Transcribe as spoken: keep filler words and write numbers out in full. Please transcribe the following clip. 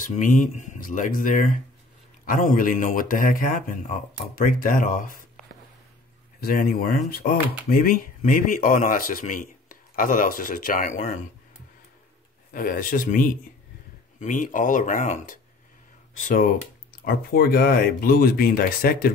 Meat, his legs there. I don't really know what the heck happened. I'll, I'll break that off. Is there any worms? Oh, maybe, maybe. Oh, no, that's just meat. I thought that was just a giant worm. Okay, it's just meat. Meat all around. So our poor guy, Blue, is being dissected.